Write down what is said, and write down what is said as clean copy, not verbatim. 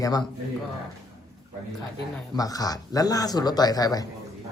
ไงบ้าง ก็ ขาดนิดหน่อยครับ มาขาด และล่าสุดเราต่อยใครไป